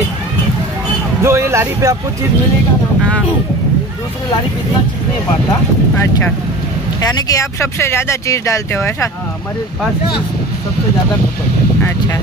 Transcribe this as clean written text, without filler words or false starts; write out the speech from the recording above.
जो ये लारी पे आपको चीज़ मिलेगा ना, दूसरे लारी पे इतना चीज़ नहीं पाता। अच्छा, यानी कि आप सबसे ज़्यादा चीज़ डालते हो ऐसा? हाँ, हमारे पास चीज़ सबसे ज़्यादा खपत है। अच्छा।